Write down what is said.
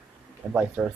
And vice versa.